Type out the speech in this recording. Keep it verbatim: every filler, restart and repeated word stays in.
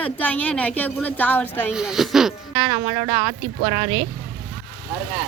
வச்சாங்க, என்னை வைக்கக்குள்ள சாவடிச்சிட்டாங்க. நம்மளோட ஆத்தி போறாரு. பாருங்க.